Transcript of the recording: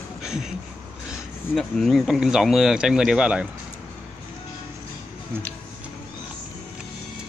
ต้องกินสองมือใช้มือเดียวก็อร่อย